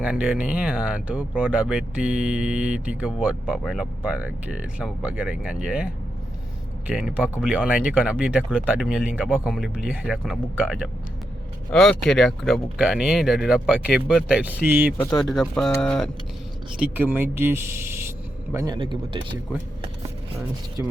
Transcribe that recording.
Dengan dia ni, ha, tu produk bateri 3 watt 4.8. Okey, selama pakai ringan je eh. Okey, ni pun aku beli online je. Kalau nak beli nanti aku letak dia punya link kat bawah, kau boleh beli eh. Ya, aku nak buka jap. Okey, dia aku dah buka ni. Dah ada dapat kabel type C, lepas tu ada dapat stiker Magish. Banyak dah kabel type C aku eh. Ha, stiker.